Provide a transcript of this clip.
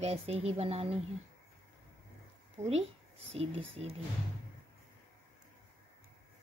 वैसे ही बनानी है, पूरी सीधी सीधी।